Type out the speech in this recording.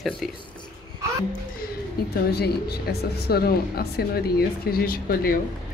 Cadê? Então, gente, essas foram as cenourinhas que a gente colheu.